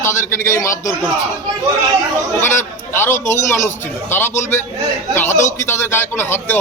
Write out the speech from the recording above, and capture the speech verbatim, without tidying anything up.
তাদেরকে নিয়ে আমি মারধর করেছি। ওখানে আরও বহু মানুষ ছিল, তারা বলবে আদৌ কি তাদের গায়ে কোনো হাত দেওয়া।